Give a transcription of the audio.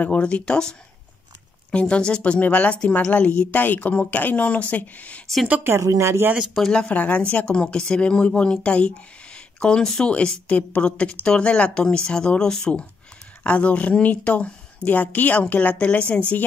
Gorditos. Entonces, pues me va a lastimar la liguita y como que, ay, no, no sé. Siento que arruinaría después la fragancia, como que se ve muy bonita ahí con su protector del atomizador o su adornito de aquí, aunque la tela es sencilla.